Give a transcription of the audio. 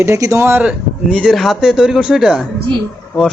এটা কি তোমার নিজের হাতে তৈরি করছো এটা? জি।